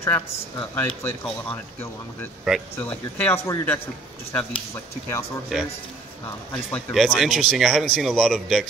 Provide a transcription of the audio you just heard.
Traps. I played a Call of Haunted to go along with it. Right. So like your Chaos Warrior decks would just have these as like two Chaos Sorcerers. Yeah. I just like the Yeah, it's interesting. I haven't seen a lot of decks.